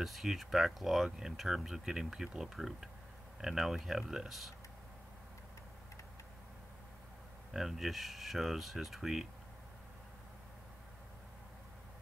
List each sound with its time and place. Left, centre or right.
0.0 s speech: centre
7.5 s speech: centre